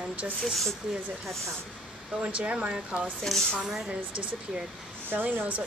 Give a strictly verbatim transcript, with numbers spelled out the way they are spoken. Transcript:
Just as quickly as it had come. But when Jeremiah calls, saying Conrad has disappeared, Belly knows what.